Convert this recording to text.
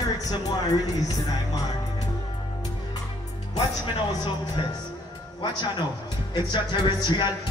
Lyrics some more release in the morning. Watch me now, something first. Watch I now. Extraterrestrial.